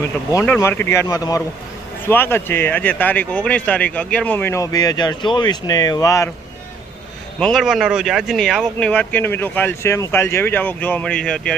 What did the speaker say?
મિત્રો, ગોંડલ માર્કેટ યાર્ડમાં તમારું સ્વાગત છે. આજે તારીખ 19 તારીખ, 11મો મહિનો 2024ને વાર મંગળવારના રોજ આજની આવકની વાત કરીએ મિત્રો, કાલ સેમ કાલ જેવી જ આવક જોવા મળી છે. અત્યારે.